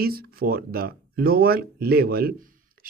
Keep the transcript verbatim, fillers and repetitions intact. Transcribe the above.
For the lower level.